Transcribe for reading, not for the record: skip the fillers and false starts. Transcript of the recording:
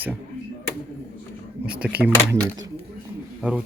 Ось такий магніт.